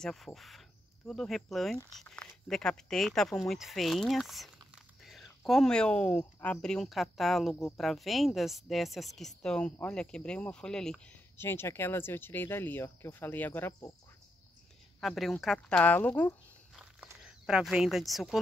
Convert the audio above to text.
Fofa. Tudo replante, decapitei, estavam muito feinhas. Como eu abri um catálogo para vendas dessas que estão... Olha, quebrei uma folha ali. Gente, aquelas eu tirei dali, ó, que eu falei agora há pouco. Abri um catálogo para venda de suculentas.